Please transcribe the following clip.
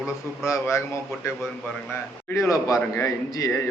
எவ்வளோ சூப்பராக வேகமாக போட்டே போகுதுன்னு பாருங்களேன். வீடியோவில் பாருங்கள், இஞ்சியை.